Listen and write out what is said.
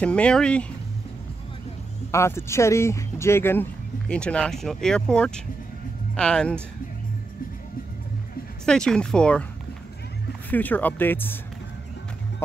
Timehri at the Cheddi Jagan International Airport, and stay tuned for future updates.